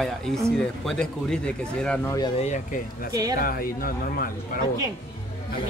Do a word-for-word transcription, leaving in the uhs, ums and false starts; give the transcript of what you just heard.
Y si después descubriste que si era novia de ella, ¿qué? La ¿Qué era? Ahí, no, es normal, para vos. ¿A quién? A la